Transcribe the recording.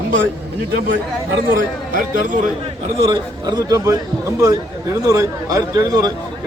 50, 550, 600, 1600, 600, 650, 50, 700, 1700.